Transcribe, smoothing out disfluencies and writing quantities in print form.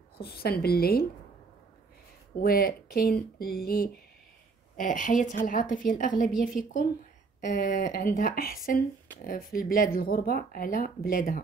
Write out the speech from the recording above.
خصوصا بالليل. وكاين اللي حياتها العاطفية الأغلبية فيكم عندها أحسن في البلاد الغربة على بلادها.